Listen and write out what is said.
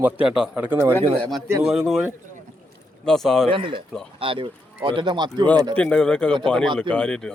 മത്തിയാട്ടാ കിടക്കുന്ന മേടിക്കുന്നത്. ഇതാ സാധനം. മത്തി ഉണ്ടെങ്കിൽ ഇവർക്കൊക്കെ പണിയുള്ളൂ കാര്യമായിട്ട്.